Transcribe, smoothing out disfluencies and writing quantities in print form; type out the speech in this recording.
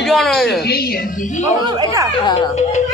এটা। হ্যাঁ।